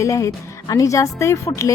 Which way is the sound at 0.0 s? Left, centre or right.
Left.